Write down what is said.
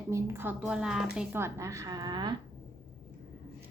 มินขอตัวลาไปก่อนนะคะ